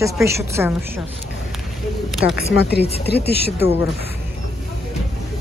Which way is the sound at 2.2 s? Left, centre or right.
Left.